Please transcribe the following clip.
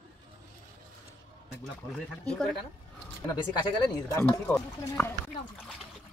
অনেকগুলো ফল হয়ে থাকে। না বেশি কাছে গেলে নি গাছ।